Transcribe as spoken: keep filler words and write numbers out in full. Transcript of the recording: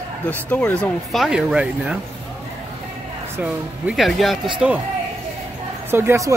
The store is on fire right now. So we gotta get out the store. So guess what?